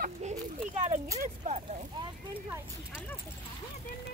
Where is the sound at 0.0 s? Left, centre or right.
Right.